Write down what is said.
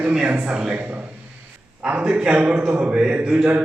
তুমি অ্যান্সার লিখবা। আমাদের খেয়াল করতে হবে দুইটার।